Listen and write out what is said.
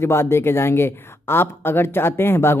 आशीर्वाद दे के जाएंगे। आप अगर चाहते हैं भगवान।